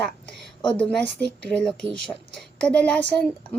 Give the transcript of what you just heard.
O domestic relocation. Kadalasan,